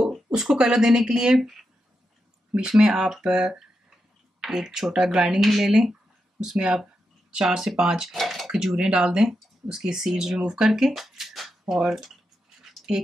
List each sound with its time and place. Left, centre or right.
0.0 s speech: centre
8.2 s speech: centre
8.7 s speech: centre
11.6 s speech: centre
11.9 s a sound: centre